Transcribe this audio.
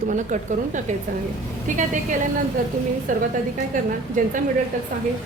तुम्हाला कट करून टाकायचं आहे. ठीक आहे. ते केल्यानंतर तुम्ही सर्वात आधी काय करणार, ज्यांचा मिडल टक्स आहे.